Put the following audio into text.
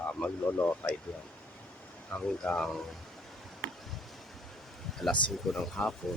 Maglo-low tide yan hanggang alas 5 ng hapon.